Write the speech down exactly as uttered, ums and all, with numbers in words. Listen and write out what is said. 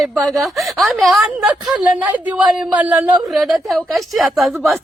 बघा, आम्ही अन्न खाल्लं नाही दिवाळी. मला नवरडत का शेतात बस.